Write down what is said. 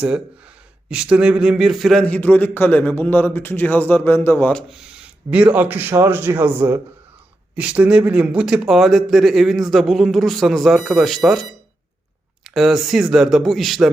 İşte ne bileyim bir fren hidrolik kalemi. Bunların bütün cihazlar bende var. Bir akü şarj cihazı. İşte ne bileyim bu tip aletleri evinizde bulundurursanız arkadaşlar sizler de bu işlem.